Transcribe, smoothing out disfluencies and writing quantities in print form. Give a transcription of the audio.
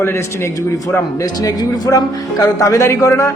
Destiny executive forum. Destiny executive forum কারো তাবেদারি করে না।